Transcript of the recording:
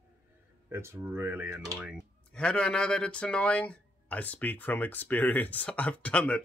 It's really annoying. How do I know that it's annoying? I speak from experience. I've done that.